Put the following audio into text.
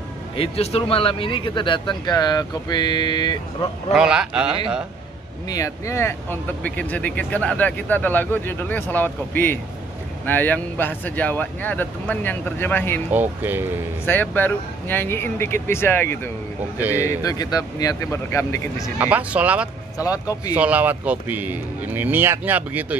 Justru malam ini kita datang ke Kopi Rola ini. Niatnya untuk bikin sedikit, karena kita ada lagu judulnya Solawat Kopi. Nah, yang bahasa Jawanya ada teman yang terjemahin. Oke. Saya baru nyanyiin dikit bisa gitu. Oke. Jadi itu kita niatnya merekam dikit di sini. Apa? Solawat? Solawat Kopi. Solawat Kopi. Ini niatnya begitu.